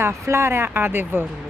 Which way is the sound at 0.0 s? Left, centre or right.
Right.